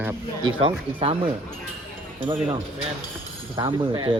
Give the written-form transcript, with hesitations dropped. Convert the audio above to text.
ครับ อีก 3 มื้อ เห็นบ่พี่น้อง แม่น อีก 3 มื้อเจอ